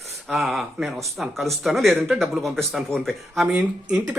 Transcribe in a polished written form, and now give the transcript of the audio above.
నేను వస్తాను, కలుస్తాను, లేదంటే డబ్బులు పంపిస్తాను ఫోన్పే. మీ ఇంటి.